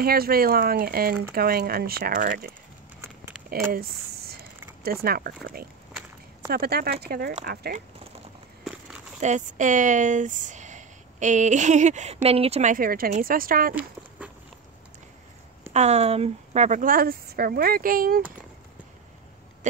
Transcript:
My hair's really long and going unshowered does not work for me. So I'll put that back together after. This is a menu to my favorite Chinese restaurant. Rubber gloves for working.